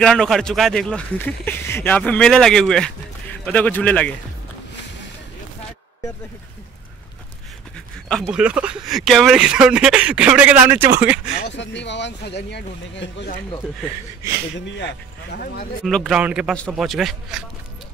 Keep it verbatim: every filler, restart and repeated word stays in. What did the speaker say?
Ground उखड़ चुका है, देख लो। यहाँ पे मेले लगे हुए हैं और देखो झूले लगे। अब बोलो कैमरे के सामने, कैमरे के सामने चुप हो गया। संदीप भवन सजनिया ढूंढेंगे इनको, जान दो सजनिया। हम लोग ग्राउंड के पास तो पहुंच गए।